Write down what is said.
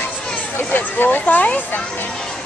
Is it Bullseye?